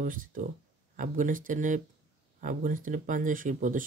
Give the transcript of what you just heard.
অবস্থিত? আফগানিস্তানের পাঞ্জশির প্রদেশে।